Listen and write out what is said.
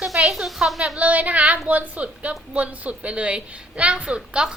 ขึ้นไปสุดขอบ map เลยนะคะ บนสุดก็บนสุดไปเลย ล่างสุดก็